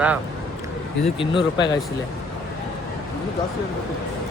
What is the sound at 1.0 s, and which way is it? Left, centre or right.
Speech, centre.